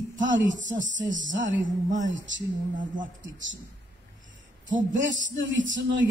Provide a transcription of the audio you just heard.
Palica se zari u majčinu nadlakticu. Pobesneli.